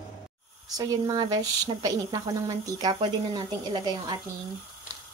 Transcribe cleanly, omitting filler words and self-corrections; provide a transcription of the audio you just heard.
So yun mga besh, nagpainit na ako ng mantika. Pwede na nating ilagay yung ating